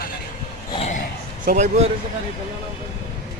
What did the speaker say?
সবাই বয়ে রয়েছে।